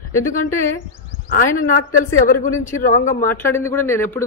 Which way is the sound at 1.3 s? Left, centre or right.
Left.